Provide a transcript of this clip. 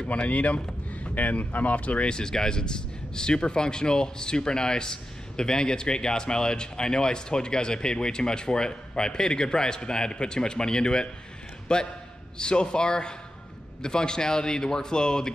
When I need them, and I'm off to the races, guys. It's super functional, super nice. The van gets great gas mileage. I know I told you guys I paid way too much for it, or I paid a good price, but then I had to put too much money into it. But so far, the functionality, the workflow, the